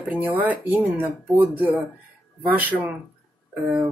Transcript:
Приняла именно под вашим.